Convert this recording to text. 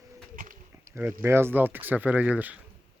Evet, beyaz da artık sefere gelir.